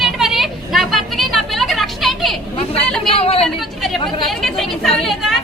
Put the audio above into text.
ఏంటి మరి? నా భర్తకి నా పిల్లకి రక్షణ ఏంటి? ఇప్పుడు ఇలా మీ ఇంటి మీదకి వచ్చింది. రేపు దేనికైనా తెగిస్తారా లేదా?